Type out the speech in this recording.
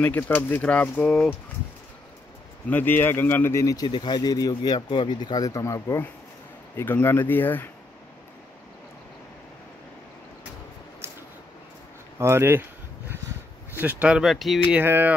की तरफ दिख रहा आपको नदी है, गंगा नदी नीचे दिखाई दे रही होगी आपको, अभी दिखा देता हूँ आपको। ये गंगा नदी है और ये सिस्टर बैठी हुई है।